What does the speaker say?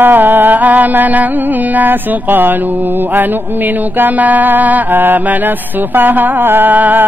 آمن الناس قالوا أنؤمن كما آمن السفهاء.